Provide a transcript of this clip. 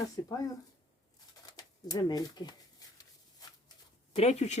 Насипаю земельки. Третю.